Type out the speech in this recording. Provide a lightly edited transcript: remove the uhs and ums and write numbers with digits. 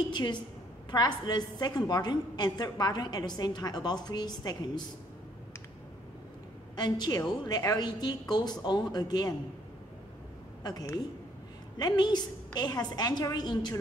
To press the second button and third button at the same time about 3 seconds until the LED goes on again. Okay, that means it has entered into